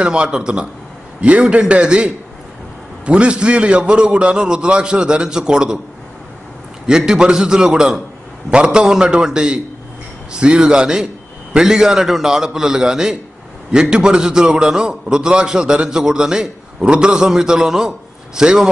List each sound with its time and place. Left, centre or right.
0.0 s a man's voice: centre
6.9 s a man's voice: centre